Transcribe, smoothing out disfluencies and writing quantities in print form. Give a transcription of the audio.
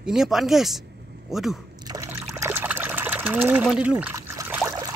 Ini apaan guys? Waduh. Mandi dulu.